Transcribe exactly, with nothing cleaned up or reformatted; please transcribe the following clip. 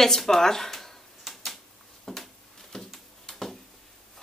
Пять пар.